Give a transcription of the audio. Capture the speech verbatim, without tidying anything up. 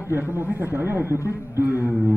Qui a commencé sa carrière aux côtés de